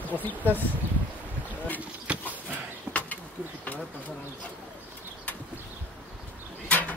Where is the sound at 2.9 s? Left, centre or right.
Right.